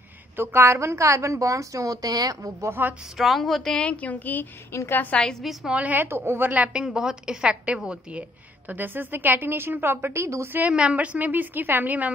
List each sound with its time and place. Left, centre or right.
0.4 s a woman's voice: right
2.8 s a woman's voice: right
3.2 s a woman's voice: centre; by 5.1 s left
5.1 s a woman's voice: centre
5.4 s a woman's voice: centre
5.7 s a woman's voice: right
6.5 s a woman's voice: centre; by 10.5 s right
10.7 s a woman's voice: centre